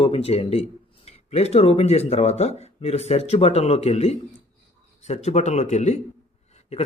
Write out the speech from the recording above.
Open చేయండి. Play store open చేసిన తర్వాత మీరు సెర్చ్ బటన్లోకి వెళ్ళి ఇక్కడ.